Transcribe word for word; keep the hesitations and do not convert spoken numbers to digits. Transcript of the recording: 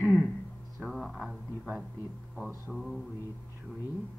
So I'll divide it also with three.